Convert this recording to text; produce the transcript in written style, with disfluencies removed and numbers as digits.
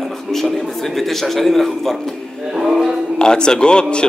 אנחנו שנים, 29 שנים אנחנו כבר פה. ההצגות של